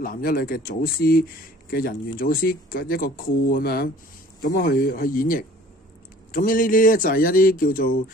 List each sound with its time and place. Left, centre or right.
0.0 s speech: left